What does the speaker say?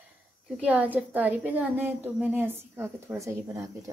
क्योंकि आज इफ्तारी पे जाना है तो मैंने ऐसे कहा कि थोड़ा सा ये बना के।